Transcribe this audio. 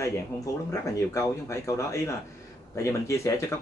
Dạng phong phú lắm, rất là nhiều câu chứ không phải câu đó. Ý là tại vì mình chia sẻ cho các.